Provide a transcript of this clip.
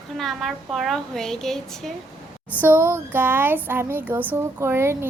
এখন আমার পড়া হয়ে গেছে। সো গাইস, আমি গোসল করে।